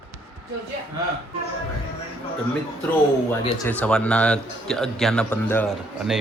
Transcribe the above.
તો મિત્રો, વાગે છે સવારના 11:15 અને.